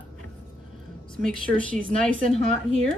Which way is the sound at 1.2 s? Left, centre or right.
Centre.